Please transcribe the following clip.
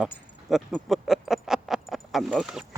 안 놀라.